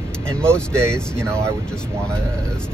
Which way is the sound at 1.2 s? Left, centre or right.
Centre.